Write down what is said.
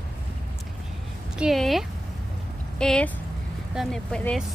Que es donde puedes